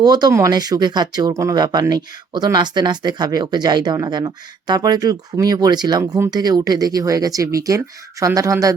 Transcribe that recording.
ও তো মনের সুখে খাচ্ছে, ওর কোনো ব্যাপার নেই, ও তো নাচতে নাচতে খাবে, ওকে যাই দাও না কেন। তারপর একটু ঘুমিয়ে পড়েছিলাম, ঘুম থেকে উঠে দেখি হয়ে গেছে বিকেল। সন্ধ্যা টন্ধা।